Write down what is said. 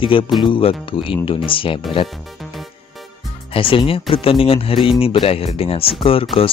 30 waktu Indonesia Barat. Hasilnya pertandingan hari ini berakhir dengan skor